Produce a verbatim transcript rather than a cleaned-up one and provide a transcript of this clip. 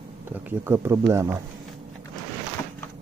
Так, яка проблема?